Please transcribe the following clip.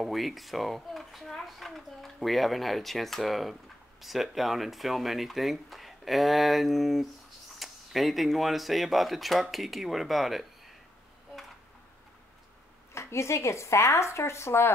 Week, so we haven't had a chance to sit down and film anything. And anything you want to say about the truck, Kekee? What about it? You think it's fast or slow?